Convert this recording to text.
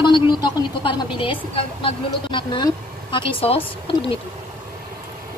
Habang nagluto ako nito para mabilis, magluluto na ako ng aking sauce. Ano dito?